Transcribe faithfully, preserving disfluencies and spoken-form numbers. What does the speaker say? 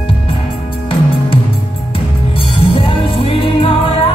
There is really no.